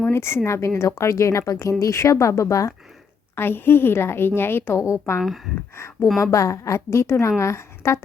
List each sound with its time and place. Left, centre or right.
0.0 s a woman's voice: left
3.3 s a woman's voice: left
4.8 s a woman's voice: left